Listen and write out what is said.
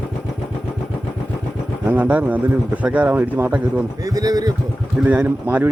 ഞാൻ കണ്ടായിരുന്നു. എന്തെങ്കിലും ഭിക്ഷക്കാരാവണം ഇടിച്ച് മാട്ടം കയറി വന്നു. ഇതിലേ വരും ഇപ്പൊ. ഇല്ല, ഞാൻ മാലി.